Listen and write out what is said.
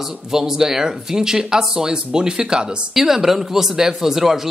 Vamos ganhar 20 ações bonificadas. E lembrando que você deve fazer o ajuste